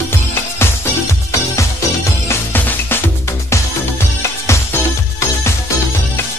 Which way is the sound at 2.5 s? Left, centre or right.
Left.